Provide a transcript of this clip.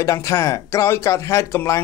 ដឹងថាក្រោយកើតហេតុកម្លាំង